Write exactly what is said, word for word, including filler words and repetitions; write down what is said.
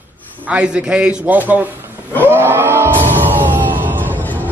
Isaac Hayes, walk on. Oh!